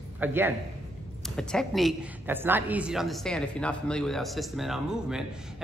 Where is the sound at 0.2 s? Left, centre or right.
Centre.